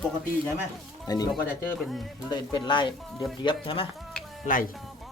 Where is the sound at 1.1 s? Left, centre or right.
Centre.